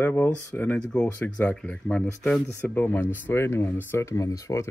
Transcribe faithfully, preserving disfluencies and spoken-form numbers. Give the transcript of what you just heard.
Levels, and it goes exactly like minus ten decibel, minus twenty, minus thirty, minus forty.